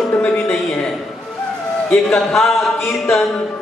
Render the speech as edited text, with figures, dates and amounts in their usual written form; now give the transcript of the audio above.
में भी नहीं है। ये कथा कीर्तन।